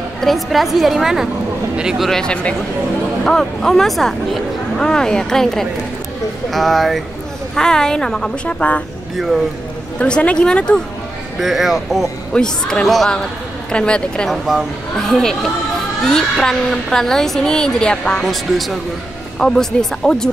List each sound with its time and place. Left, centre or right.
0.2 s speech: centre
2.0 s speech: centre
8.5 s speech: left
9.1 s speech: centre
9.9 s speech: centre
11.3 s speech: centre
12.4 s speech: centre
12.8 s speech: centre
13.7 s speech: centre
14.3 s speech: centre
18.2 s speech: centre